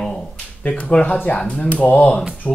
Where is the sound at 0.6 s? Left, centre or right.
Left.